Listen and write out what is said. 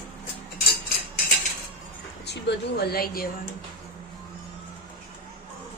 પછી બધું હલાવી દેવાનું.